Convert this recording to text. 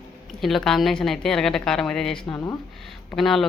దీంట్లో కాంబినేషన్ అయితే ఎర్రగడ్డ కారం అయితే చేసినాను. పక్కన.